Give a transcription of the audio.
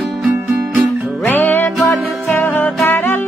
Rain, what you tell her that I